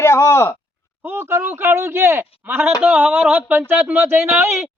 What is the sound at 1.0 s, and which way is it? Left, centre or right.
A man's voice, right.